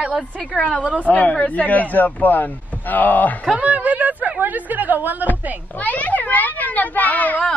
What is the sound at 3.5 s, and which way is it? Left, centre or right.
Speech, right.